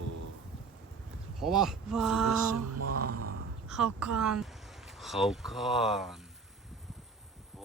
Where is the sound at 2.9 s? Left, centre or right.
Right.